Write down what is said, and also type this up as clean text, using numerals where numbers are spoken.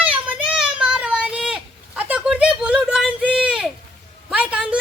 મને મારવાની. આ તો કુર્તી ભૂલું ડોનજી. માય.